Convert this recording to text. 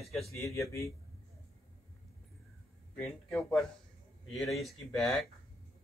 इसके स्लीव ये भी प्रिंट के ऊपर, ये रही इसकी बैक।